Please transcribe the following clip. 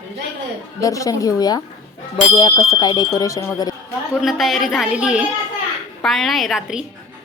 दर्शन घेऊया, बघूया कसं काय डेकोरेशन वगैरे. पूर्ण तयारी झालेली आहे. पाळणा आहे रात्री.